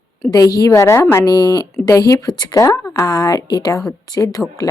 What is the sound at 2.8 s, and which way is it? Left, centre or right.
Speech, left.